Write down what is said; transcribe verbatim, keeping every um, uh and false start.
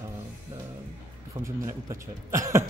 A doufám, že mě neuteče.